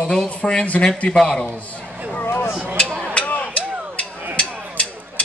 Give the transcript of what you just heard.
Old Friends and Empty Bottles.